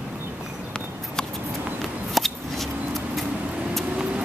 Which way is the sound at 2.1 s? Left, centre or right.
Centre.